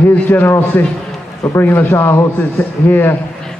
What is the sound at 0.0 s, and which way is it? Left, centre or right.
A man's voice, left.